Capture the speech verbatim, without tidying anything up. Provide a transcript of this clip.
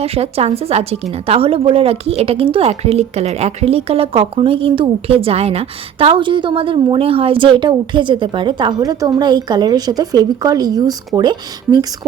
আসার চান্সেস আছে কিনা। তাহলে বলে রাখি, এটা কিন্তু acrylic colour. Acrylic colour কখনোই কিন্তু উঠে যায় না। তাও যদি তোমাদের মনে হয় যে এটা উঠে যেতে পারে, তাহলে তোমরা এই কালারের সাথে ফেভিকল ইউজ করে মিক্স।